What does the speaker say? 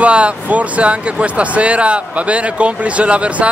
Forse anche questa sera, va bene, complice l'avversario.